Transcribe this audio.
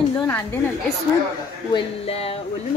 لون عندنا الأسود واللون.